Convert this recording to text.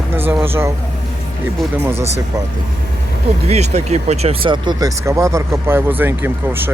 Не заважав. І будемо засипати. Тут двіж такий почався, тут екскаватор копає вузеньким ковшем.